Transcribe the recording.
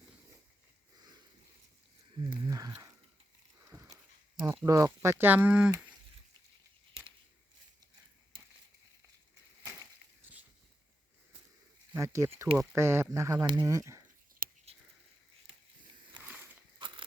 นะคะ ออกดอกประจำ มาเก็บถั่วแปบนะคะวันนี้